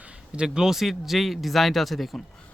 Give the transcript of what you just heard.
যে গ্লোসির যেই ডিজাইনটা আছে দেখুন।